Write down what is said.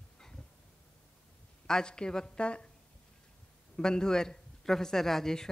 आज के वक्ता बंधुवर प्रोफेसर राजेश्वर।